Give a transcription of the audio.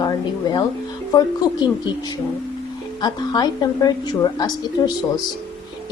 Well for cooking kitchen at high temperature as it results.